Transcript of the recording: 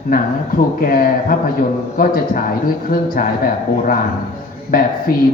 หนังครูแกภาพยนตร์ก็จะฉายด้วยเครื่องฉายแบบโบราณ แบบฟิล์ม